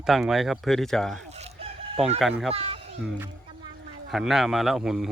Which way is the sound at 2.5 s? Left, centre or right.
Centre.